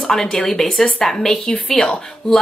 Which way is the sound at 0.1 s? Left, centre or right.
Centre.